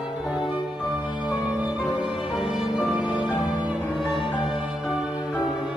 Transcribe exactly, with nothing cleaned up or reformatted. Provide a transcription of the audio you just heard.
(no speech)